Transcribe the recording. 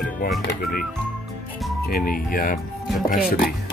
It won't have any capacity.